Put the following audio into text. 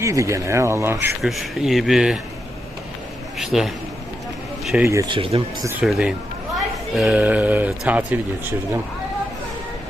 İyiydi gene ya, Allah'a şükür. İyi bir işte şey geçirdim. Siz söyleyin. Tatil geçirdim.